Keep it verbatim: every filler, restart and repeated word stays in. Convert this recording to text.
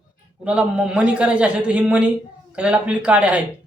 कुणाला म- मनी करायची असेल तर ही मनी करायला आपली काड्या आहेत.